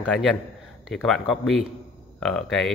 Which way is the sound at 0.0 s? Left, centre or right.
Centre.